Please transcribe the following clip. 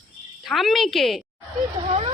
ঠাম্মিকে।